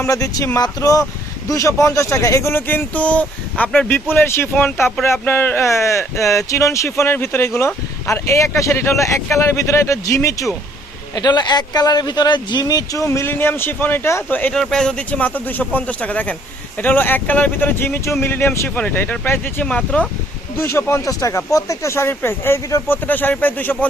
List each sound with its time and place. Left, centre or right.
0.1 s speech: left
11.1 s speech: left
12.6 s speech: left
13.1 s speech: left
14.5 s speech: centre; by 18.7 s left
18.7 s speech: left
19.6 s speech: centre
20.6 s speech: left
21.0 s speech: left